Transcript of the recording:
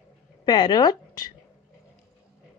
Parrot.